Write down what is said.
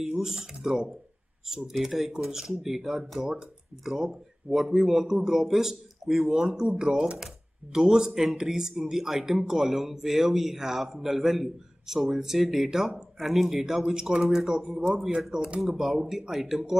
Use drop. So data equals to data dot drop. What we want to drop is, we want to drop those entries in the item column where we have null value. So we'll say data, and in data, which column we are talking about? We are talking about the item column.